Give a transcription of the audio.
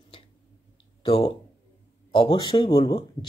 তো অবশ্যই বলবো।